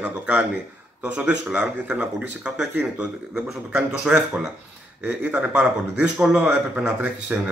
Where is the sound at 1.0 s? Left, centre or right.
Right.